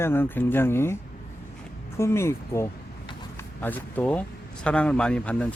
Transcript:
차량은 굉장히 품위 있고 아직도 사랑을 많이 받는.